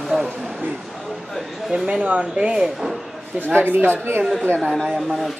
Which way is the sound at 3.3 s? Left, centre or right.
Right.